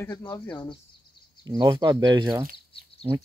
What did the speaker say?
Cerca de 9 anos. 9 para 10 já. Muito.